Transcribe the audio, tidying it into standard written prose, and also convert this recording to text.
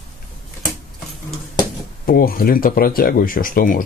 По лентопротягу еще что можно.